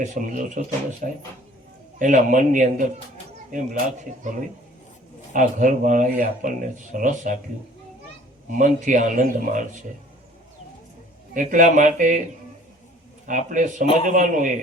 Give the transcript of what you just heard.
સમજો છો તમે સાહેબ? એના મનની અંદર એમ લાગશે કે ભાઈ, આ ઘરવાળાએ આપણને સરસ આપ્યું, મનથી આનંદ માણશે. એટલા માટે આપણે સમજવાનું એ.